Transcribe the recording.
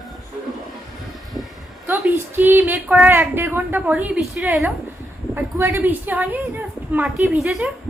তো বৃষ্টি মেঘ করার 1-1.5 ঘন্টা পরেই বৃষ্টিটা এলো, আর খুব একটা বৃষ্টি হয়নি, জাস্ট মাটি ভিজেছে।